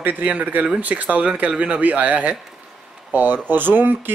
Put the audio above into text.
4300 kelvin, 6000 kelvin अभी आया है। और ओजूम की